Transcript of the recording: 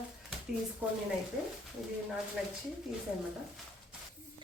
తీసుకోను నేనైతే. ఇది నాకు నచ్చి తీసానమాట.